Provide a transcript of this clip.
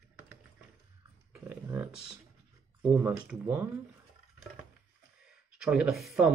Okay, that's almost one. Just trying to get the thumb.